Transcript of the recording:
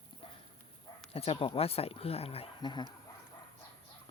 จะบอกว่าใส่เพื่ออะไรนะคะ